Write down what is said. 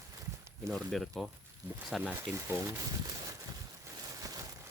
In order ko. Buksan natin kung